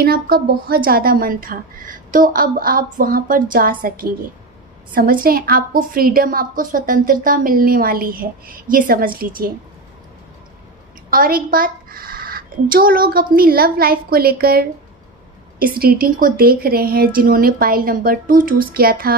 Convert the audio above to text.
आपका बहुत ज़्यादा मन था, तो अब आप वहाँ पर जा सकेंगे। समझ रहे हैं, आपको फ्रीडम, आपको स्वतंत्रता मिलने वाली है, ये समझ लीजिए। और एक बात, जो लोग अपनी लव लाइफ को लेकर इस रीडिंग को देख रहे हैं, जिन्होंने pile number 2 choose किया था।